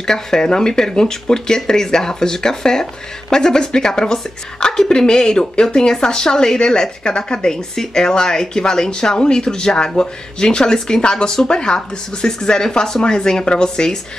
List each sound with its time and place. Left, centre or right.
0.0 s speech: centre